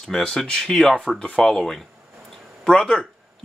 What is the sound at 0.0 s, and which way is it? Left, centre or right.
Speech, centre.